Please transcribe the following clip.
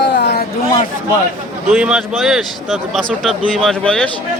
2 মাস বয়স। 2 মাস বয়স। তা বাছুরটার 2 মাস বয়স।